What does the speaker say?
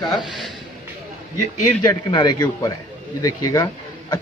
ये air jet किनारे के ऊपर है, ये देखिएगा।